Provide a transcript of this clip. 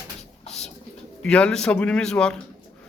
Yerli sabunimiz var.